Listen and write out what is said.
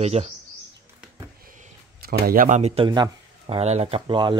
Chưa? Con này giá 34 năm. Và đây là cặp loa.